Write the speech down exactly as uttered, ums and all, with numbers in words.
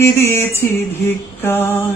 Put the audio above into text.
দিয়েছি ধিক্কার।